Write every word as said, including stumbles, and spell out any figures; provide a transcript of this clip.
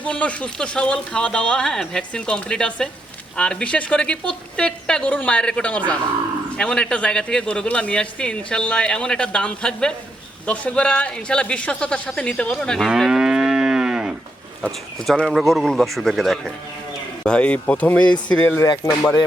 সম্পূর্ণ সুস্থ সবল, খাওয়া দাওয়া, হ্যাঁ, ভ্যাকসিন কমপ্লিট আছে। আর বিশেষ করে কি প্রত্যেকটা গরুর মায়ের রেকর্ড আমার জানা। এমন একটা জায়গা থেকে গরুগুলো নিয়ে আসছি, ইনশাল্লাহ এমন একটা দাম থাকবে দর্শকরা ইনশাল্লাহ বিশ্বস্ততার সাথে নিতে পারবো না। আচ্ছা, তো চলেন আমরা গরুগুলো দর্শকদেরকে দেখে। ভাই, প্রথমেই সিরিয়ালের এক নম্বরে।